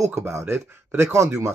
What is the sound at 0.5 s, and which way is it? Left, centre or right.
Speech, right.